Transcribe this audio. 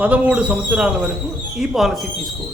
13 సంవత్సరాల వరకు ఈ పాలసీ తీసుకోవచ్చు.